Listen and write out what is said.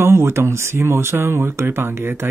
港活動事務商會舉辦嘅第。